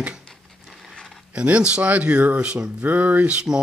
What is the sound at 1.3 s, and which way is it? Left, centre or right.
Speech, centre.